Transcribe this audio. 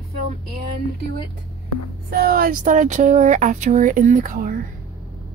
Film and do it. So I just thought I'd show her after we're in the car.